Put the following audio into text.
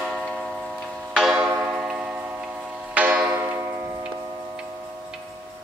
(no speech)